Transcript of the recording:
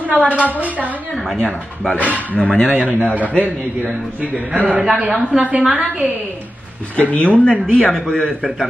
Una barbacoita mañana. Mañana, vale. No, mañana ya no hay nada que hacer, ni hay que ir a ningún sitio, ni nada. De verdad que llevamos una semana que... Es que ni un día me he podido despertar.